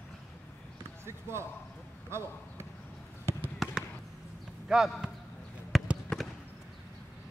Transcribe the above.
Six ball. Vamos. Come.